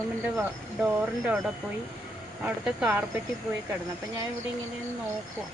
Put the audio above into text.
റൂമിന്റെ ഡോറിന്റെ അവിടെ പോയി അവിടുത്തെ കാർപ്പറ്റിൽ പോയി കിടന്നു. അപ്പം ഞാൻ ഇവിടെ ഇങ്ങനെ നോക്കുക.